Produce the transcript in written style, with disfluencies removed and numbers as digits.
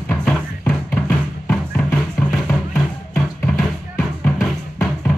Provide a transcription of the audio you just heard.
(no speech)